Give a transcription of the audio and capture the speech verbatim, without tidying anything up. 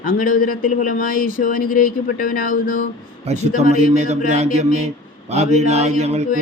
അങ്ങയുടെ ഉദരത്തിൻ ഫലമായി ഈശോ അനുഗ്രഹിക്കപ്പെട്ടവനാകുന്നു. പരിശുദ്ധ മറിയമേ തമ്പുരാന്റെ അമ്മേ, പാപികളായ ഞങ്ങൾക്ക്.